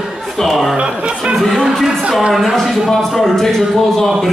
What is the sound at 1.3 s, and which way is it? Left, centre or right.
A man's voice, centre.